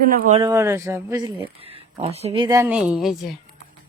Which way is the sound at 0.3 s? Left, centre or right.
Centre.